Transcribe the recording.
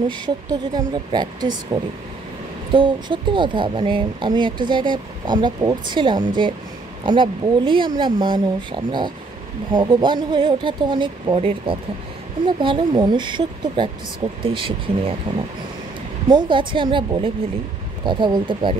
মনুষ্যত্ব যদি আমরা প্র্যাকটিস করি, তো সত্যি কথা, মানে আমি একটা জায়গায় আমরা পড়ছিলাম যে আমরা বলি আমরা মানুষ, আমরা ভগবান হয়ে ওঠা তো অনেক পরের কথা, আমরা ভালো মনুষ্যত্ব প্র্যাকটিস করতেই শিখিনি এখনও। মুখ আছে, আমরা বলে ফেলি, কথা বলতে পারি।